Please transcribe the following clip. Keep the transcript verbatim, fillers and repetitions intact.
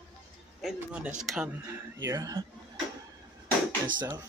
Anyone that's come here and stuff.